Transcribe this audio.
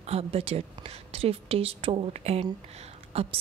A budget thrifty store and